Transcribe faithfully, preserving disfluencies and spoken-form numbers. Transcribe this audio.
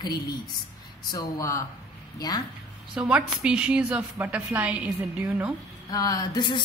Curry leaves. So uh, yeah. So what species of butterfly is it? Do you know? Uh, this is.